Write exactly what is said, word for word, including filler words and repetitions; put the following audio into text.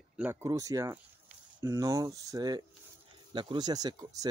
La crucia no se, la crucia se, se